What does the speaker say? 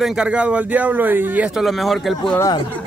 Encargado al diablo y esto es lo mejor que él pudo dar.